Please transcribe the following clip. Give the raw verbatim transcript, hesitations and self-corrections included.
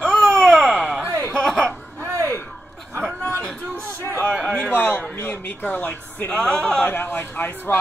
Ah! Hey! Hey! I don't know how to do shit! All right, all right, here we go, Meanwhile, me and Mika are like sitting Ah! over by that like ice rock.